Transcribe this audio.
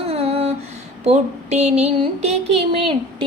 పుట్టినింటికి మెట్టి.